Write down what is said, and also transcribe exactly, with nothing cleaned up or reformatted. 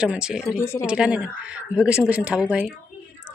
मोनसे ओरै बिदि गानहोगोन। ओमफ्राय गोसोम गोसोम थाबावबाय।